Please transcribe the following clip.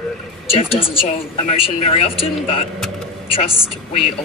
Jeff doesn't show emotion very often, but trust we all.